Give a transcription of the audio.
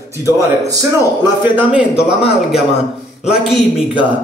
titolare. Se no, l'affiatamento, l'amalgama, la chimica.